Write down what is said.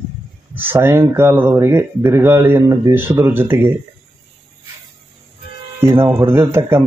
ಸಾಯಂಕಾಲದವರೆಗೆ ಬಿರುಗಾಳಿಯನ್ನು ಬೀಸುವುದರ ಜೊತೆಗೆ ಈ ನಾವು ಹೊಡೆದಿರ್ತಕ್ಕಂಥ.